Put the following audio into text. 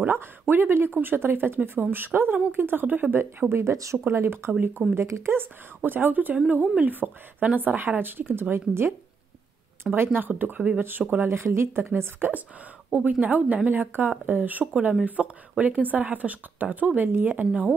ولا بان لكم شي طريفات ما فيهم الشكلاط راه ممكن تاخذوا حبيبات الشوكولا اللي بقاو لكم داك الكاس وتعاودوا تعملوهم من الفوق. فأنا صراحة راه هادشي اللي كنت بغيت ندير، بغيت ناخذ دوك حبيبات الشوكولا اللي خليت داك نصف كاس وبغيت نعاود نعمل هكا شوكولا من الفوق، ولكن صراحة فاش قطعته بان ليا انه.